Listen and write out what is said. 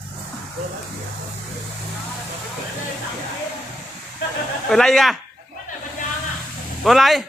เป็นไรอีกอะ ตัวอะไร?